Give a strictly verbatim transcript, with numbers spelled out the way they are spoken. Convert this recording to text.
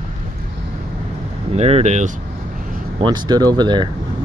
And there it is. One stood over there.